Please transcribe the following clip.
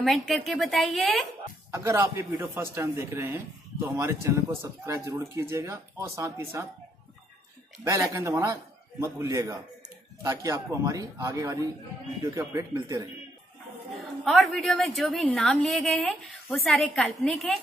Comment करके बताइए। अगर आप ये video first time देख रहे हैं तो हमारे चैनल को सब्सक्राइब जरूर कीजिएगा और साथ ही साथ बेल आइकन दबाना मत भूलिएगा, ताकि आपको हमारी आगे वाली वीडियो के अपडेट मिलते रहें। और वीडियो में जो भी नाम लिए गए हैं वो सारे काल्पनिक हैं।